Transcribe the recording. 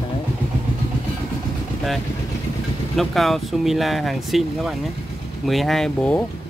Đấy. Đây, nốc cao Sumila hàng xịn các bạn nhé, 12 bố.